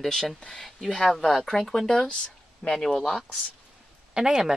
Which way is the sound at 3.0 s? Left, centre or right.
Centre.